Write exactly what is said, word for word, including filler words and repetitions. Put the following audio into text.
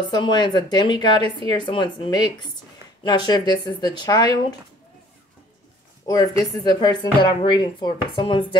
Someone's a demigoddess here. Someone's mixed. Not sure if this is the child or if this is the person that I'm reading for, but someone's